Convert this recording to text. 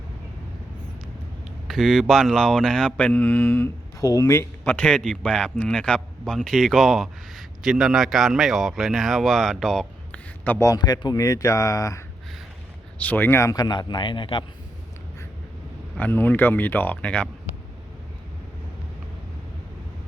คือบ้านเรานะฮะเป็นภูมิประเทศอีกแบบหนึ่งนะครับ บางทีก็ จินตนาการไม่ออกเลยนะฮะว่าดอก ตะบองเพชรพวกนี้จะ สวยงามขนาดไหนนะครับ อันนู้นก็มีดอกนะครับ